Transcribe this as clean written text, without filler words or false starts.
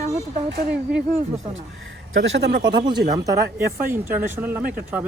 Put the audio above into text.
হতো তাহলে তো রিফিউজ হতো না। যাদের সাথে আমরা কথা বলছিলাম তারা এফআই ইন্টারন্যাশনাল নামে একটা ট্রাভেল।